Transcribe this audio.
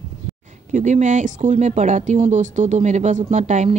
क्योंकि मैं स्कूल में पढ़ाती हूँ दोस्तों, तो मेरे पास उतना टाइम।